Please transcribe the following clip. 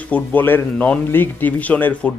ফুটবলের নন লিগ ডিভিশনের।